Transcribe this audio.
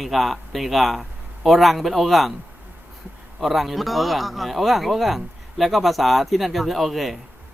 ราเป็นรา orang เป็น orang orang เป็น orang orang orang แล้วก็ภาษาที่นั่นก็คือโอเค